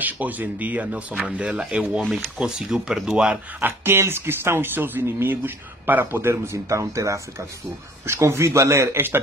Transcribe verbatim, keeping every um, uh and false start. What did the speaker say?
Hoje em dia, Nelson Mandela é o homem que conseguiu perdoar aqueles que são os seus inimigos para podermos então ter a África do Sul. Os convido a ler esta.